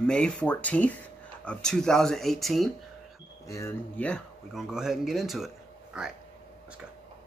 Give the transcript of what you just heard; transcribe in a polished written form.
May 14th of 2018. And yeah, we're gonna go ahead and get into it. All right, let's go.